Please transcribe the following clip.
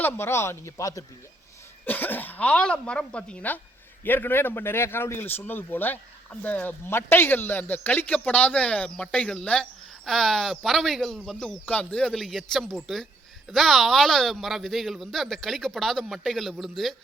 ஆலமரம் நீங்கள் பார்த்துருப்பீங்க. ஆலமரம் பார்த்தீங்கன்னா ஏற்கனவே நம்ம நிறைய காணொலிகள் சொன்னது போல் அந்த மட்டைகளில், அந்த கழிக்கப்படாத மட்டைகளில் பறவைகள் வந்து உட்கார்ந்து அதில் எச்சம் போட்டு தான் ஆலமர விதைகள் வந்து அந்த கழிக்கப்படாத மட்டைகளில் விழுந்து.